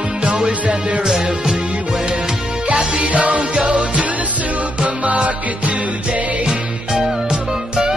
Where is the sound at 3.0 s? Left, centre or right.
Right.